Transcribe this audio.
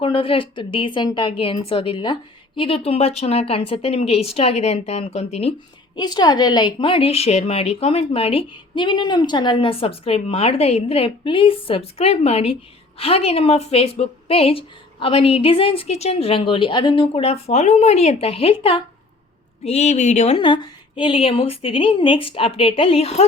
ಹಾಕ್ಕೊಂಡೋದ್ರೆ ಅಷ್ಟು ಡೀಸೆಂಟಾಗಿ ಅನಿಸೋದಿಲ್ಲ. ಇದು ತುಂಬ ಚೆನ್ನಾಗಿ ಕಾಣಿಸುತ್ತೆ. ನಿಮಗೆ ಇಷ್ಟ ಆಗಿದೆ ಅಂತ ಅಂದ್ಕೊತೀನಿ. ಇಷ್ಟ ಆದರೆ ಲೈಕ್ ಮಾಡಿ, ಶೇರ್ ಮಾಡಿ, ಕಾಮೆಂಟ್ ಮಾಡಿ. ನೀವಿನ್ನೂ ನಮ್ಮ ಚಾನಲ್ನ ಸಬ್ಸ್ಕ್ರೈಬ್ ಮಾಡದೇ ಇದ್ದರೆ ಪ್ಲೀಸ್ ಸಬ್ಸ್ಕ್ರೈಬ್ ಮಾಡಿ. ಹಾಗೆ ನಮ್ಮ Facebook page Avani designs kitchen rangoli, ಅದನ್ನು ಕೂಡ ಫಾಲೋ ಮಾಡಿ ಅಂತ ಹೇಳ್ತಾ ಈ ವಿಡಿಯೋವನ್ನು ಇಲ್ಲಿಗೆ ಮುಗಿಸ್ತಿದ್ದೀನಿ. ನೆಕ್ಸ್ಟ್ ಅಪ್ಡೇಟಲ್ಲಿ.